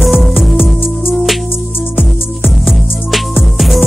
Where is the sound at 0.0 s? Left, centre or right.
Centre.